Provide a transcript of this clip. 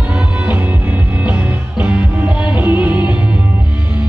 Dahil.